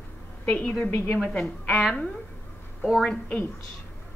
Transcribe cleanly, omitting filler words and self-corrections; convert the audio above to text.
They either begin with an M or an H.